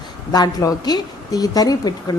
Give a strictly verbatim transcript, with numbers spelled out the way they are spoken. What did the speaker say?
దాంట్లోకి ఈ తరిగి పెట్టుకున్న.